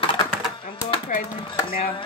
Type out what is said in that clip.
I'm going crazy now.